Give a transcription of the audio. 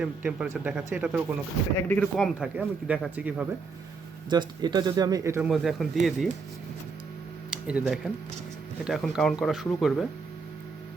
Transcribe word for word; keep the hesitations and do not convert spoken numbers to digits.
Temperature দেখাচ্ছে, এটাতেও কোনো, এটা এক ডিগ্রি কম থাকে। আমি কি দেখাচ্ছি কীভাবে, জাস্ট এটা যদি আমি এটার মধ্যে এখন দিয়ে দিই, এই যে দেখেন এটা এখন কাউন্ট করা শুরু করবে।